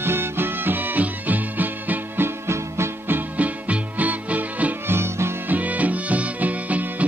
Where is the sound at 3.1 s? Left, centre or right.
Right.